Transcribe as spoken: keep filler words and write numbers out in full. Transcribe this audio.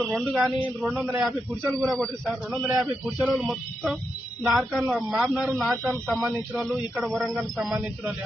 రెండు కానీ రెండు వందల యాభై గుడిసెలు కూడా కొట్టారు సార్. రెండు వందల యాభై గుడిసెలు మొత్తం నార్కల్, మామ్నారు నార్కల్ సంబంధించిన వాళ్ళు, ఇక్కడ వరంగల్ సంబంధించిన వాళ్ళు.